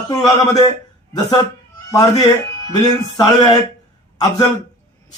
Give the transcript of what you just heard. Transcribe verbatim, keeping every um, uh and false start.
लातूर विभागामध्ये दशरथ पारधी आहे, मिलिंद साळवे आहेत, अफजल.